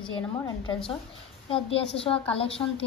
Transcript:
জিএনএমৰ এণ্ট্ৰেঞ্চৰ। ইয়াত দি আছে চোৱা, কালেকশ্যন।